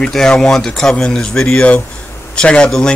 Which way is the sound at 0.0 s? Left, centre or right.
Centre.